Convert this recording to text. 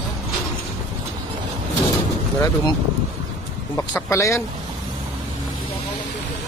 Grabe, bumagsak pala yan.